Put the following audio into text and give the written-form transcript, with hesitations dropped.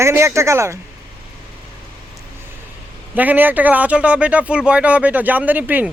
দেখেন এই একটা কালার, দেখেন এই একটা কালার, আঁচলটা হবে এটা, ফুল বয়টা হবে এটা, জামদানি প্রিন্ট।